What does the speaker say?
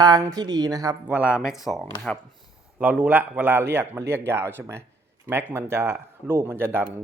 ทางที่ดีนะครับ เวลาแม็ก2นะครับ เรารู้ละเวลาเรียกมันเรียกยาวใช่ไหมแม็กมันจะลูกมันจะดัน